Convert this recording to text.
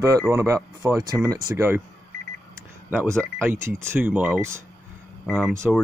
Inverter on about 5-10 minutes ago. That was at 82 miles. So.